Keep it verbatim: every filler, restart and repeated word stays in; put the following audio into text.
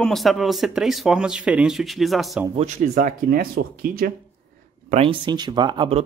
Vou mostrar para você três formas diferentes de utilização. Vou utilizar aqui nessa orquídea para incentivar a brotação.